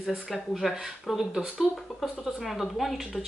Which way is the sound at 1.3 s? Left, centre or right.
Centre.